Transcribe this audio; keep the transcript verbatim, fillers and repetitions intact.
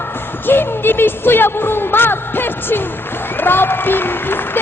Kim demiş suya vurulmaz perçin? Rabbim.